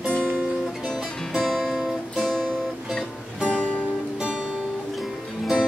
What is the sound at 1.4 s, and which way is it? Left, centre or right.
Music, centre.